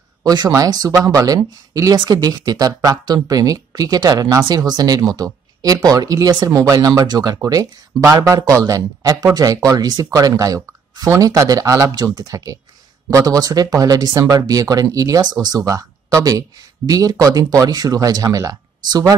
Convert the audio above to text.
ওই সময় সুবাহ বলেন, ইলিয়াসকে দেখতে তার প্রাক্তন প্রেমিক ক্রিকেটার নাসির হোসেনের মতো। এরপর ইলিয়াসের মোবাইল নাম্বার জোগাড় করে বারবার কল দেন। এক পর্যায়ে কল রিসিভ করেন গায়ক। ফোনে তাদের আলাপ জমতে থাকে। গত বছরের ১ ডিসেম্বর বিয়ে করেন ইলিয়াস ও সুবাহ। তবে বিয়ের কদিন পরই শুরু হয় ঝামেলা। সুবার।